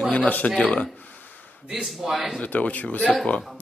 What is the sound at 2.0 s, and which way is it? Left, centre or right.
Speech, centre.